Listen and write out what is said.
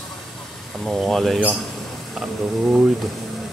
Tá no óleo aí, ó. Tá doido.